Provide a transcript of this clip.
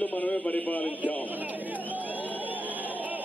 మనమే పరిపాలించాం.